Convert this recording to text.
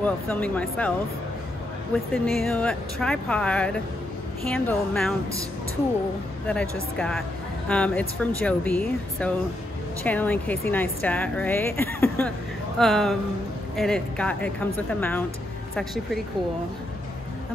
Well, filming myself with the new tripod handle mount tool that I just got. It's from Joby, so channeling Casey Neistat, right? And it comes with a mount. It's actually pretty cool.